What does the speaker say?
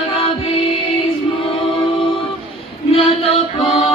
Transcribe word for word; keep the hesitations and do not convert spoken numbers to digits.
Αγάπης μου, να το πω.